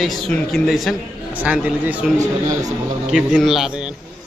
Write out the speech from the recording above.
सुन किन्दैछन्, शान्तिले चाहिँ सुन गिफ्ट दिनु लाग्दैन।